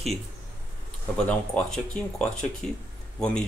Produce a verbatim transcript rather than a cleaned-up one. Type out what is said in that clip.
Aqui. Eu vou dar um corte aqui, um corte aqui, vou medir.